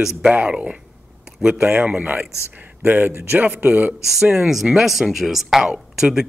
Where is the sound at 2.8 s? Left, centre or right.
Right.